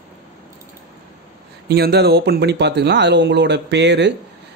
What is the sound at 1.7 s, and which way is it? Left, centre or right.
Speech, right.